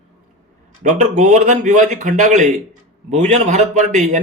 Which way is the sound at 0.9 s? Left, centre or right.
Right.